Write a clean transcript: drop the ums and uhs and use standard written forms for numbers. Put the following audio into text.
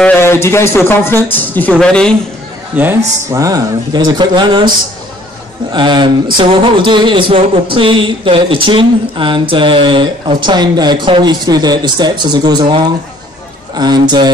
Do you guys feel confident? Do you feel ready? Yes? Wow, you guys are quick learners. So what we'll do is we'll play the tune, and I'll try and call you through the steps as it goes along. And